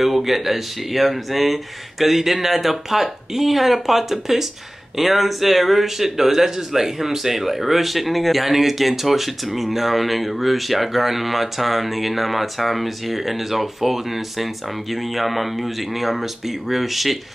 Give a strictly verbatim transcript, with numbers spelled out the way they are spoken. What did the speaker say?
Go get that shit, you know what I'm saying? Cause he didn't have the pot, he ain't had a pot to piss. You know what I'm saying? Real shit though. That's just like him saying like real shit, nigga. Y'all niggas getting talk shit to me now, nigga. Real shit. I grind my time, nigga. Now my time is here and it's unfolding in the sense. I'm giving y'all my music, nigga. I'm gonna speak real shit.